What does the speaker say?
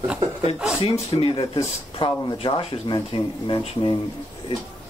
It seems to me that this problem that Josh is mentioning, it